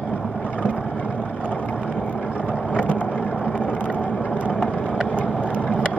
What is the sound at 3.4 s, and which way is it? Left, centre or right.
Vehicle, left.